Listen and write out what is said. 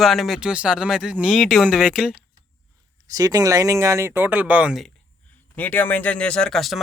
కానీ మీరు చూస్తే అర్థమవుతుంది, నీట్గా ఉంది vehicle. Seating lining కానీ టోటల్ బాగుంది, నీట్గా మెయింటైన్ చేశారు కస్టమర్.